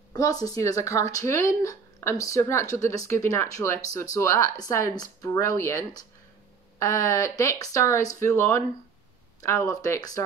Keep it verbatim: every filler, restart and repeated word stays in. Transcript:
What else I see? There's a cartoon. I'm Supernatural did a Scooby Natural episode, so that sounds brilliant. Uh, Dexter is full on. I love Dexter.